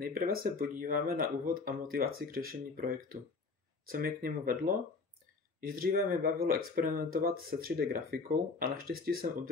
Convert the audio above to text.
Nejprve se podíváme na úvod a motivaci k řešení projektu. Co mě k němu vedlo? Již dříve mě bavilo experimentovat se 3D grafikou a naštěstí jsem.